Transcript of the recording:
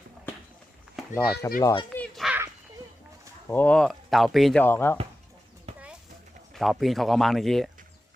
รอดครับรอด โอ้เต่าปีนจะออกแล้ว เต่าปีนเขากำมังเมื่อกี้